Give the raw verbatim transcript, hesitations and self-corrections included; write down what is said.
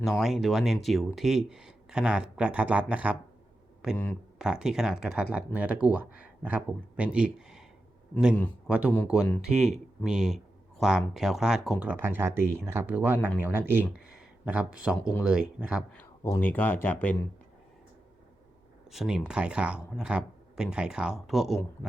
น้อยหรือว่าเนนจิ๋วที่ขนาดกระทัดรัดนะครับ เป็นพระที่ขนาดกระทัดรัดเนื้อตะกั่วนะครับผมเป็นอีก หนึ่งวัตถุมงคลที่มีความแคล้วคลาดคงกระพันชาตรีนะครับ หรือว่าหนังเหนียวนั่นเอง นะครับสององค์เลยนะครับ องค์นี้ก็จะเป็น สนิมไข่ขาวนะครับ เป็นไข่ขาวทั่วองค์